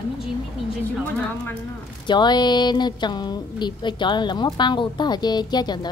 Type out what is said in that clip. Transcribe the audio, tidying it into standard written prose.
Cho nó chẳng đi cho là mất bao nhiêu ta chơi chơi chẳng.